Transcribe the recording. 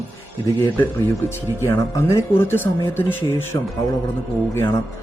ഇത് കേട്ട് റിയുക്ക് ചിരിക്കുകയാണ്. അങ്ങനെ കുറച്ച് സമയത്തിന് ശേഷം അവൾ അവിടെ നിന്ന് പോവുകയാണ്.